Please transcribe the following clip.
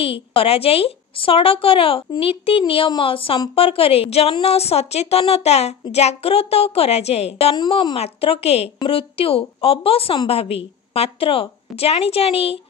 କରାଯାଇ ସଡ଼କର ନୀତି ନିୟମ ସମ୍ପର୍କରେ ଜନସଚେତନତା ଜାଗ୍ରତ କରାଯାଏ। ଜନ୍ମ ମାତ୍ରକେ ମୃତ୍ୟୁ ଅବସମ୍ଭାବୀ, ମାତ୍ର ଜାଣି ଜାଣି।